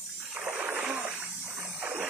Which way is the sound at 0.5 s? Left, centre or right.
Right.